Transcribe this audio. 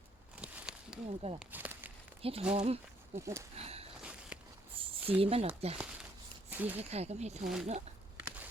เห็ดหยังก็ล่ะ เห็ดหอม สีมันดอกจ้ะ สีคล้ายๆ กับเห็ดหอมเนาะ